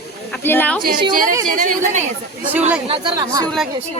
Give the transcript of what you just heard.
आपले नाव? शिवला घे, शिवला घे, शिवला घे.